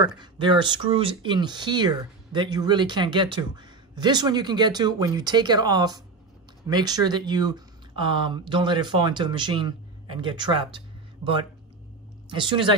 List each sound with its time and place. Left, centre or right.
0.0 s speech: centre
12.3 s speech: centre